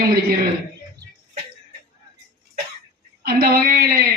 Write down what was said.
இருக்கிறது. அந்த வகையிலே.